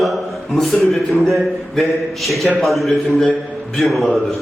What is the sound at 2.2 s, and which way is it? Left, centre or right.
A man's voice, centre.